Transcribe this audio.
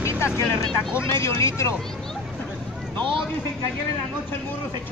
Que le retacó medio litro. No, dicen que ayer en la noche el burro se echó.